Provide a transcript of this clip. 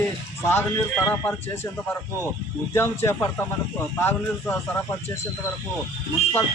సాగునీరు సరఫరా చేసేంత వరకు ఉద్యమం చేపడతామని, తాగునీరు సరఫరా చేసేంత వరకు మున్సిపల్.